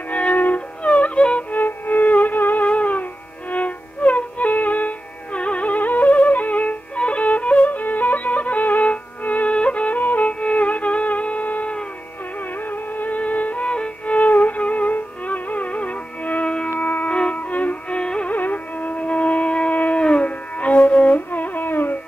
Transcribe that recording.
(no speech)